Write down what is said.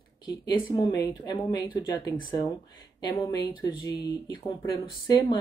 Que esse momento é momento de atenção, é momento de ir comprando